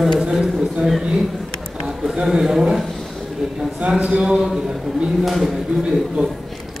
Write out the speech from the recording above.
Agradecerles por estar aquí, a pesar de la hora, del cansancio, de la comida, de la lluvia, de todo.